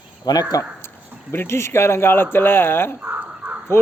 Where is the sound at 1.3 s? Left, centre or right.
Left.